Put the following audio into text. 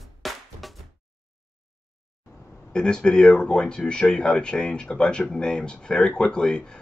In this video, we're going to show you how to change a bunch of names very quickly.